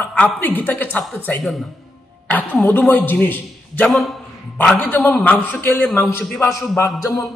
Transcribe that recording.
আপনি গীতাকে ছাড়তে চাইবেন না, এত মধুময় জিনিস। যেমন বাঘে যেমন মাংস খেলে মাংস পিপাসু বাঘ যেমন।